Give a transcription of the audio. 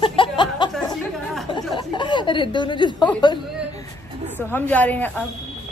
रिद्धू ने जो सो हम जा रहे हैं अब।